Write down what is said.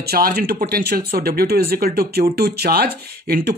Charge into potential. So W2 is equal to Q2 charge into